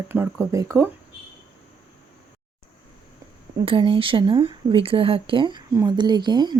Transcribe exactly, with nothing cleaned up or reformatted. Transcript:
ಮಾಡ್ಕೋಬೇಕು. ಗಣೇಶನ ವಿಗ್ರಹಕ್ಕೆ ಮೊದಲಿಗೆ.